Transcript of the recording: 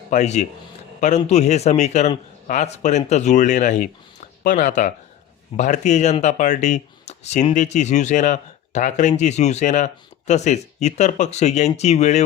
पाहिजे. परंतु हे समीकरण आजपर्यंत जुळले नाही. पण आता भारतीय जनता पार्टी, शिंदेची शिवसेना, ठाकरेंची शिवसेना तसेच इतर पक्ष यांची वेळेवर.